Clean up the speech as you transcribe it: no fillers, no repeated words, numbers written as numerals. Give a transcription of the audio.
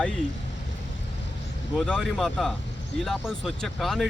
आई गोदावरी माता हिला आपण स्वच्छ का नाही?